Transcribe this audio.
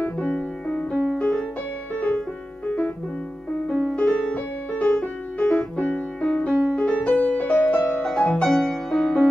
(no speech)